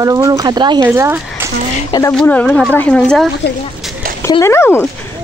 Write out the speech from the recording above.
बुनु खतरा खेल्छ, यता बुनुहरू पनि खतरा खेल्नुहुन्छ। खेल्दैनौ?